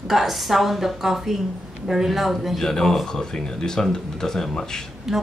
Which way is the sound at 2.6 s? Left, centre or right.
Centre.